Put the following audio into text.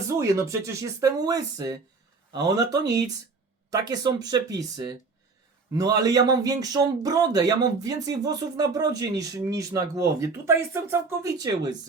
No przecież jestem łysy. A ona to nic. Takie są przepisy. No ale ja mam większą brodę, ja mam więcej włosów na brodzie niż na głowie. Tutaj jestem całkowicie łysy.